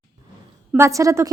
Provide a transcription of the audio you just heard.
বাচ্চারা তো।